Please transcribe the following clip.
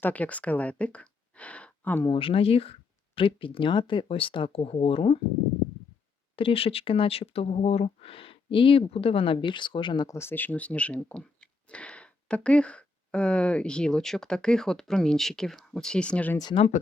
Так як скелетик, а можна їх припідняти ось так угору, трішечки начебто вгору, і буде вона більш схожа на класичну сніжинку. Таких гілочок, таких от промінчиків у цій сніжинці нам